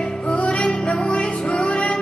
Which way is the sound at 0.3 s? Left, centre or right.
Left.